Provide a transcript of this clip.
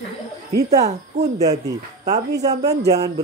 Bitakun dadi. Tapi sampean jangan.